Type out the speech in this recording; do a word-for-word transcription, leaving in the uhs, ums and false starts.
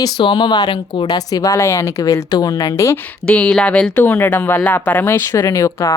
సోమవారం కూడా శివాలయానికి వెళ్తూ ఉండండి. దీ ఇలా వెళ్తూ ఉండడం వల్ల ఆ పరమేశ్వరుని యొక్క.